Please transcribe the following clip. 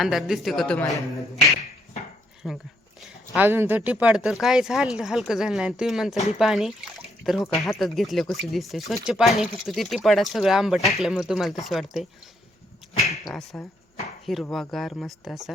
अंधार दिसतोय का तुम्हाला? हो का? अजून तर टिपाड तर काहीच हलकं झालं नाही. तुम्ही म्हणता ही पाणी तर हो का, हातात घेतलं कसं दिसतंय स्वच्छ पाणी. फक्त ते टिपाडात सगळं आंबं टाकल्यामुळे तुम्हाला तसं वाटतंय. हो का, असा हिरवागार मस्त असा.